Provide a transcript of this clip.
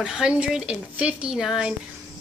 159.